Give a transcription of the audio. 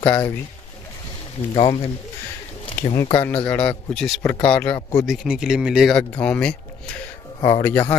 का है अभी गांव में गेहूं का नज़ारा कुछ इस प्रकार आपको देखने के लिए मिलेगा गांव में। और यहाँ।